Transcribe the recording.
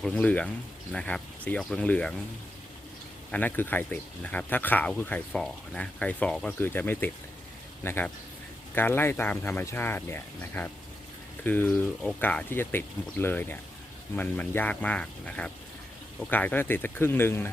เหลืองๆนะครับ สีออกเหลืองๆอันนั้นคือไข่ติดนะครับ ถ้าขาวคือไข่ฝ่อนะไข่ฝ่อก็คือจะไม่ติด นะครับ การไล่ตามธรรมชาติเนี่ยนะครับ คือโอกาสที่จะติดหมดเลยเนี่ยมันยากมากนะครับ โอกาสก็จะติดสักครึ่งหนึ่งนะ